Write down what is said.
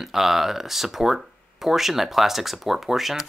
support portion, that plastic support portion.